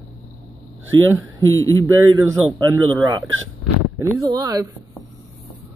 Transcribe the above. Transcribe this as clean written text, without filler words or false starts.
See him? He buried himself under the rocks. And he's alive.